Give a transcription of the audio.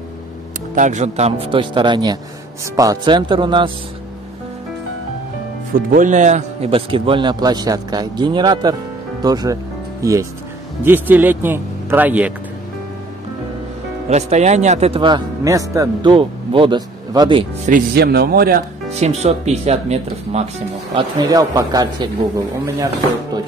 Также там в той стороне спа-центр у нас, футбольная и баскетбольная площадка. Генератор тоже есть. Десятилетний проект. Расстояние от этого места до воды Средиземного моря 750 метров максимум. Отмерял по карте Google. У меня все точно.